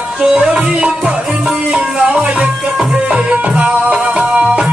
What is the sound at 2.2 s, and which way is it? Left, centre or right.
Music, centre.